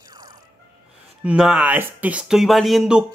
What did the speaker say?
Nah, es que estoy valiendo.